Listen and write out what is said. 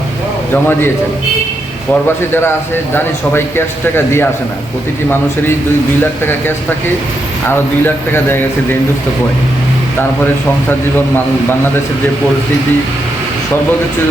জমা দিয়েছেন। প্রবাসী যারা আসে জানি সবাই ক্যাশ টাকা দিয়ে আসে না, প্রতিটি মানুষেরই 2 লাখ টাকা ক্যাশ থাকে, আর 2 লাখ টাকা দেওয়া গেছে ঋণগ্রস্ত করে। তারপরে সংসার জীবন, মানুষ বাংলাদেশের যে পরিস্থিতি, সর্বকিছু।